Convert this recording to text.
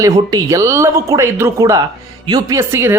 ಹುಟ್ಟಿ ಎಲ್ಲವೂ ಕೂಡ ಇದ್ರೂ ಕೂಡ UPSCಗೆ.